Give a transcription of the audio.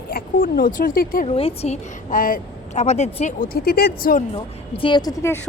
এখন নজরুল তীর্থে রয়েছি আমাদের যে অতিথিদের জন্য, যে অতিথিদের।